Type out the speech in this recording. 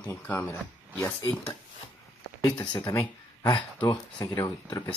Tem câmera. E eita. Eita, você também? Ah, tô sem querer eu tropecei.